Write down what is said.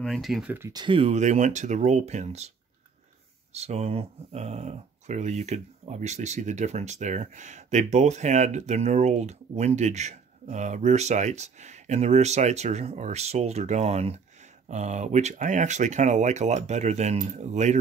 1952, they went to the roll pins. So clearly you could obviously see the difference there. They both had the knurled windage rear sights, and the rear sights are soldered on, which I actually kind of like a lot better than later